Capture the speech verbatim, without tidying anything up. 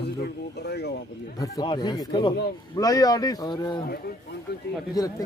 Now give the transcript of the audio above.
हम लोग भरसक प्रयास करेंगे। बुलाइए आर्टिस्ट। और मुझे लगता है।